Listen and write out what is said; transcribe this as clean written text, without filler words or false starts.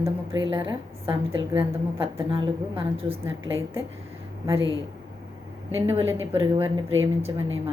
గ్రంథము ప్రియులారా, సామెతల గ్రంథము 14 మనం చూసినట్లయితే మరి నిన్ను వలె నీ పొరుగువారిని ప్రేమించమనే.